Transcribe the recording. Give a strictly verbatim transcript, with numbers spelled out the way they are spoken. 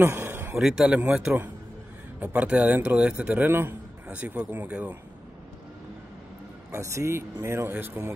Bueno, ahorita les muestro la parte de adentro de este terreno. Así fue como quedó. Así mero es como